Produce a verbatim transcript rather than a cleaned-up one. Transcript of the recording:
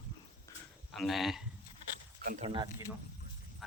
અને કંથળનાથજીનું.